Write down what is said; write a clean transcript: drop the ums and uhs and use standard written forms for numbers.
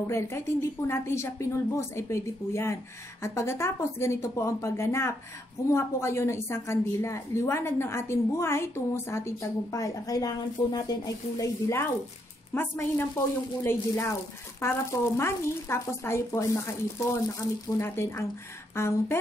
Laurel. Kahit hindi po natin siya pinulbos ay pwede po yan. At pagkatapos, ganito po ang pagganap. Kumuha po kayo ng isang kandila. Liwanag ng ating buhay tungo sa ating tagumpay. Ang kailangan po natin ay kulay dilaw. Mas mainam po yung kulay dilaw para po money, tapos tayo po ay makaipon, makamit po natin ang pera.